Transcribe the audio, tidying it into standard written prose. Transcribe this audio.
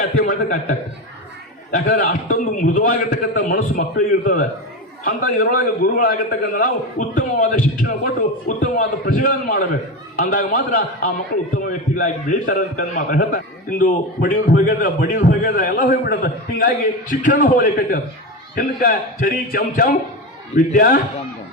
ಅತ್ತೆ ಮಾಡಿದ್ರೆ ಕಷ್ಟ ಆಗ್ತದೆ. ಯಾಕಂದ್ರೆ ಅಷ್ಟೊಂದು ಮೃದುವಾಗಿರ್ತಕ್ಕಂಥ ಮನಸ್ಸು ಮಕ್ಕಳಿಗೆ ಇರ್ತದೆ. ಅಂತ ಇದರೊಳಗೆ ಗುರುಗಳಾಗಿರ್ತಕ್ಕಂಥ ನಾವು ಉತ್ತಮವಾದ ಶಿಕ್ಷಣ ಕೊಟ್ಟು ಉತ್ತಮವಾದ ಪ್ರಜೆಗಳನ್ನು ಮಾಡಬೇಕು. ಅಂದಾಗ ಮಾತ್ರ ಆ ಮಕ್ಕಳು ಉತ್ತಮ ವ್ಯಕ್ತಿಗಳಾಗಿ ಬೆಳೀತಾರೆ ಅಂತ ಮಾತ್ರ ಹೇಳ್ತಾ, ಇಂದು ಹೊಡೆಯೋದು ಹೋಗ್ಯದ, ಬಡಿಯೋದು ಹೋಗ್ಯದ, ಎಲ್ಲ ಹೋಗ್ಬಿಡತ್ತ. ಹಿಂಗಾಗಿ ಶಿಕ್ಷಣ ಹೋಗ್ಲಿಕ್ಕೆ ಹಿಂದಕ್ಕೆ ಚಡಿ ಚಮ್ ಚಮ್ ವಿದ್ಯಾ.